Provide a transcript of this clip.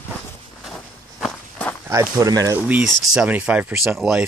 I'd put them at least 75% life.